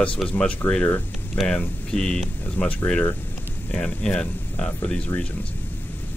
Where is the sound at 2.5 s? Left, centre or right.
Left.